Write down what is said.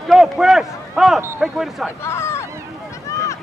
Go, press! Hard! Take away the side.